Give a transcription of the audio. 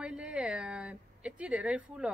मैले यति धेरै फुल।